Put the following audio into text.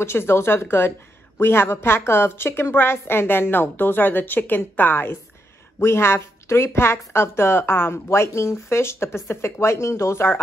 Those are the good. We have a pack of chicken breasts, and then no, those are the chicken thighs. We have 3 packs of the whitening fish, the Pacific whitening. Those are